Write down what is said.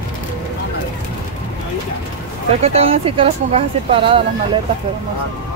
Creo que te van a decir que las pongas así paradas las maletas, pero no sé.